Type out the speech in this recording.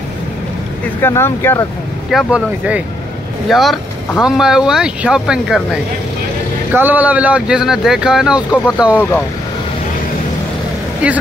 इसका नाम क्या रखूं, क्या बोलूं इसे यार। हम आए हुए हैं शॉपिंग करने। कल वाला व्लॉग जिसने देखा है ना उसको पता होगा। इस।